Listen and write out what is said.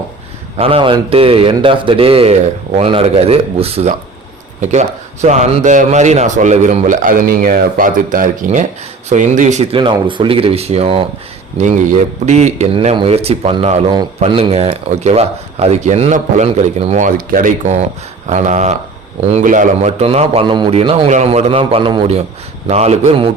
ஆனால் வந்துட்டு end of the டே ஒன்றும் நடக்காது, புஸ்ஸு தான். ஓகேவா? ஸோ அந்த மாதிரி நான் சொல்ல விரும்பலை, அதை நீங்கள் பார்த்துட்டு தான் இருக்கீங்க. ஸோ இந்த விஷயத்துலையும் நான் உங்களுக்கு சொல்லிக்கிற விஷயம், நீங்கள் எப்படி என்ன முயற்சி பண்ணாலும் பண்ணுங்க. ஓகேவா? அதுக்கு என்ன பலன் கிடைக்கணுமோ அது கிடைக்கும். ஆனால் உங்களால் மட்டும்தான் பண்ண முடியும்னா உங்களால் மட்டும்தான் பண்ண முடியும். 4 பேர்.